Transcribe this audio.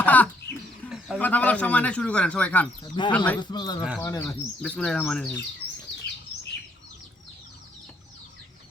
কথা বলার সময় নেই, শুরু করেন সবাই, খান। খান ভাই। বিসমিল্লাহির রহমানির রহিম। বিসমিল্লাহির রহমানির রহিম।